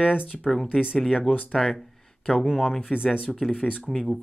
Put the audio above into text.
Perguntei se ele ia gostar que algum homem fizesse o que ele fez comigo.